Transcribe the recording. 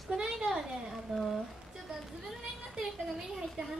この間はね、ちょっとずぶ濡れになってる人が目に入って。